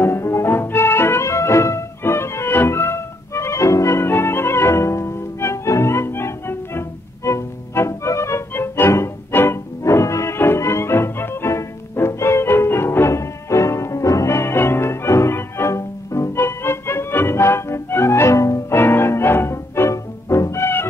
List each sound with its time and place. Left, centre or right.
0.0 s music: left
18.8 s music: left